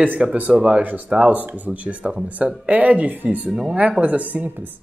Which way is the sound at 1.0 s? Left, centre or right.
Right.